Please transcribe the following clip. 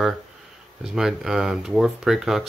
There's my dwarf praecox